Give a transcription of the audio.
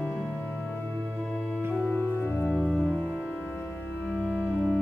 (no speech)